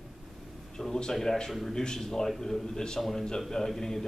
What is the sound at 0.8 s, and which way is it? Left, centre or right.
A man's voice, centre.